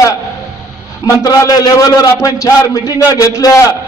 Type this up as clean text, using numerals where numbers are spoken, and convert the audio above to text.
मंत्रालय लेवलवर आपण 4 मिटिंगा घेतल्या.